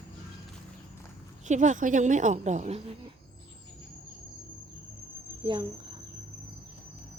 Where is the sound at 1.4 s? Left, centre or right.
Right.